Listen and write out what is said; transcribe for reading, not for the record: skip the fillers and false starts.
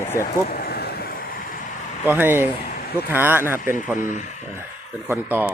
เสร็จปุ๊บ ก็ให้ลูกค้านะครับเป็นคนต่อ